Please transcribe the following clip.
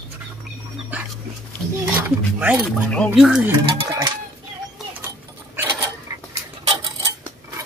Máy gì mà nặng dữ vậy trời.